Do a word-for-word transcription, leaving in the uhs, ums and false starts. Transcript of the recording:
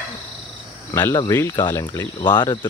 நல்ல வெயில் காலங்களில் வாரத்திற்கு.